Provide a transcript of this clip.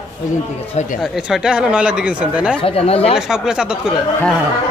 ওই দিন থেকে ছয়টা। এই ছয়টা হলো 9 লাখ দিয়ে কিনছেন, তাই না? ছয়টা 9 লাখ। এগুলো সবগুলো 4 দাঁত করে? হ্যাঁ হ্যাঁ।